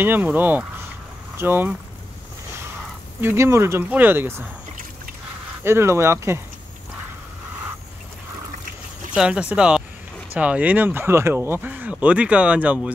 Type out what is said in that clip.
개념으로 좀 유기물을 좀 뿌려야 되겠어요. 애들 너무 약해. 자, 일단 쓰다. 자, 얘는 봐봐요. 어디 가간지 한번 보자.